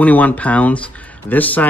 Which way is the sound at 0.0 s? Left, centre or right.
Centre.